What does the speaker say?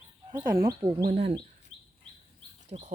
พากันมาปลูกมื้อนั้น